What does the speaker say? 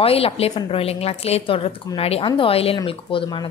Oil apply பண்ணுறோம் இல்லைங்களா clay தொடுறதுக்கு முன்னாடி, அந்த ஆயிலே நம்மளுக்கு போதுமானது.